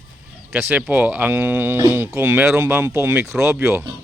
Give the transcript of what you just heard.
Kasi po, kung meron man pong mikrobyo.